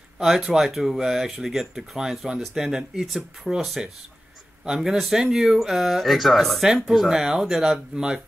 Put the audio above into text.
I try to actually get the clients to understand that it's a process. I'm going to send you a sample now that my